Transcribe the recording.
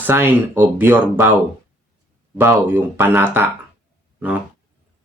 Sign of your vow. Vow, yung panata, no?